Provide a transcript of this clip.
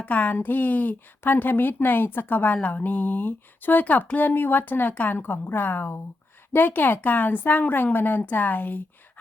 การที่พันธมิตรในจักรวาลเหล่านี้ช่วยขับเคลื่อนวิวัฒนาการของเรา ได้แก่การสร้างแรงบันดาลใจ